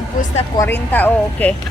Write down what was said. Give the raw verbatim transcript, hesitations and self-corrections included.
Cuesta forty. Oh, okay.